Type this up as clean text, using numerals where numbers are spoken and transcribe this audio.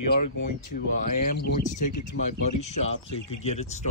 I am going to take it to my buddy's shop so he could get it started.